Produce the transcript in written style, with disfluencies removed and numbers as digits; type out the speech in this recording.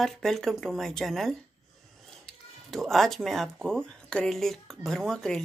Welcome to my channel. तो आज मैं आपको करेले, भरुआ करेले।